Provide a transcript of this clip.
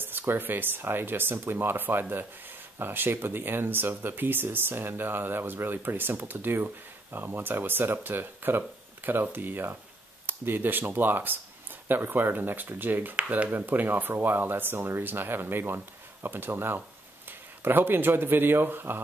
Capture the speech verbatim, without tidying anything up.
The Squareface. I just simply modified the uh, shape of the ends of the pieces, and uh, that was really pretty simple to do um, once I was set up to cut up cut out the uh, the additional blocks. That required an extra jig that I've been putting off for a while. That's the only reason I haven't made one up until now. But I hope you enjoyed the video. Uh,